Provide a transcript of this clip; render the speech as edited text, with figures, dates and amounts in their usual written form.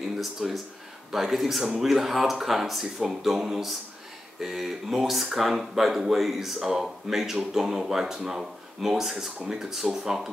Industries, by getting some real hard currency from donors. Morris Kahn, by the way, is our major donor right now. Morris has committed so far to